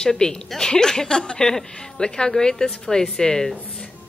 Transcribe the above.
Should be. Yep. Look how great this place is.